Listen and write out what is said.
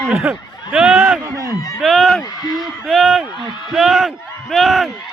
ดึง ดึง ดึง ดึง ดึง